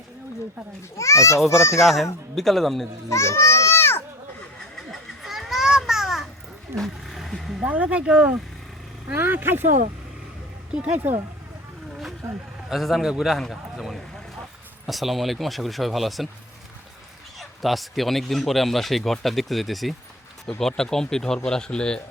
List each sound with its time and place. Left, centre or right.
0.9 s a child's voice: left
1.8 s speech: centre
3.1 s children playing: left
4.9 s children playing: centre
6.7 s music: centre
7.6 s speech: right
9.1 s speech: right
10.8 s speech: centre
12.6 s speech: centre
17.6 s speech: centre